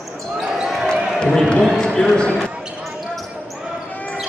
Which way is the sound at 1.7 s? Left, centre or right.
Centre.